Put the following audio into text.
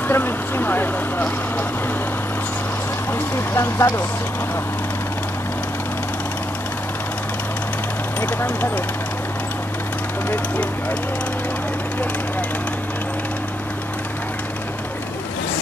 Stromy přímo, jako to. Musí tam vzadu. Jako tam vzadu. To by.